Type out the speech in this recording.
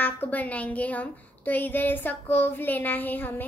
नाक बनाएंगे हम, तो इधर ऐसा कर्व लेना है हमें।